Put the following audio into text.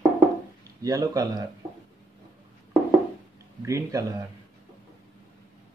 Yellow color, green color.